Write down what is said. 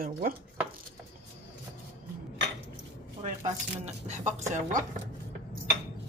هو وريقات من الحبق تا هو.